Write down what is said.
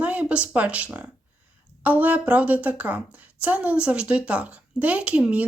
Є безпечною. Але правда така, це не завжди так. Деякі міни.